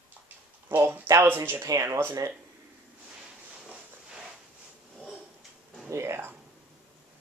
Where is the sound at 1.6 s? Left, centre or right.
Right.